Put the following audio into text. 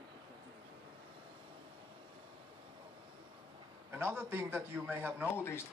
Another thing that you may have noticed